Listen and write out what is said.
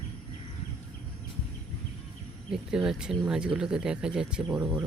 দেখতে পাচ্ছেন মাছগুলোকে দেখা যাচ্ছে বড় বড়।